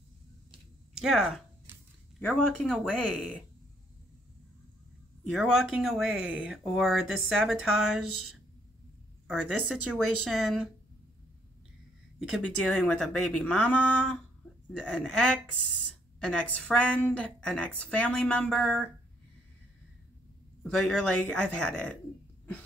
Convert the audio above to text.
Yeah, you're walking away. You're walking away, or this sabotage, or this situation. You could be dealing with a baby mama, an ex, an ex-friend, an ex-family member. But you're like, I've had it.